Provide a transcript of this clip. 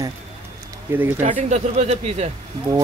ये देखिए स्टार्टिंग 10 रुपये से पीस है। बहुत।